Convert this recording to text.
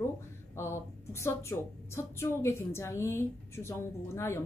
북서쪽, 서쪽에 굉장히 주정부나